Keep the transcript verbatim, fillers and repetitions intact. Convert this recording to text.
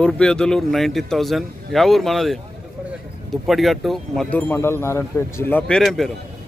తూర్పు ఎద్దులు ninety thousand. Yeah ఊరు మనది? దుప్పటిగట్టు, మద్దూరు మండల్, నారాయణపేట జిల్లా. పేరేం పేరు?